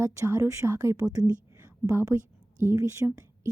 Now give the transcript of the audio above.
చారు షాక్ అయిపోతుంది. బాబోయ్, ఈ విషయం.